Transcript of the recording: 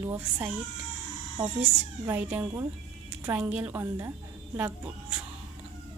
Of side of each right angle triangle on the blackboard.